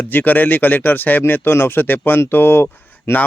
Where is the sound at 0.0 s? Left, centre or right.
Left.